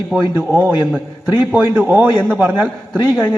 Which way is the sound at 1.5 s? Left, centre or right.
Centre.